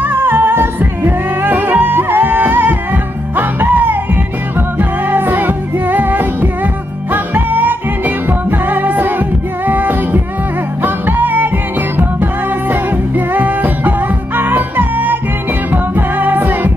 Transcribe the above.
Mercy. Yeah. I'm begging you for mercy. Yeah. I'm begging you for mercy. Yeah. I'm begging you for mercy. Yeah. Oh, I'm begging you for mercy.